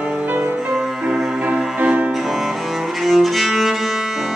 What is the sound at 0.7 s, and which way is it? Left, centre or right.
Music, centre.